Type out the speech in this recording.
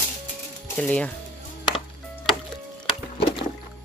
Thiaj li na.